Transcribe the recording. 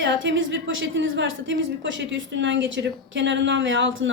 Veya temiz bir poşetiniz varsa temiz bir poşeti üstünden geçirip kenarından veya altından.